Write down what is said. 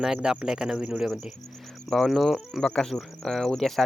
पुन्हा एकदा आपल्या एका नवीन व्हिडिओमध्ये. भावांनो, बकासूर उद्या 7.